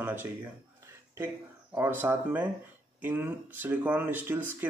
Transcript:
होना चाहिए, ठीक। और साथ में इन सिलिकॉन स्टील्स के।